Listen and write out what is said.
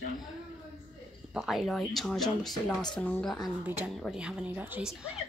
But I like charge on because it lasts for longer and we don't really have any batteries.